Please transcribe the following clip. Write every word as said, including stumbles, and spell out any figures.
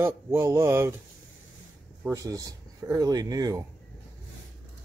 Up, well loved versus fairly new.